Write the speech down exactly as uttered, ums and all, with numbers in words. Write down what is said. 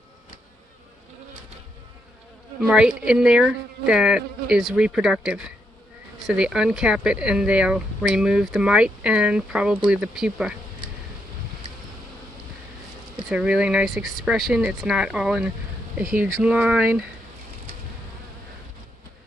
Mite in there that is reproductive. So they uncap it and they'll remove the mite and probably the pupa. It's a really nice expression. It's not all in a huge line.